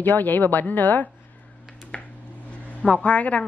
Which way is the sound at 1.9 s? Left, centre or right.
Left.